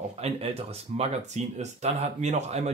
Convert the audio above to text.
Auch ein älteres Magazin ist. Dann hatten wir noch einmal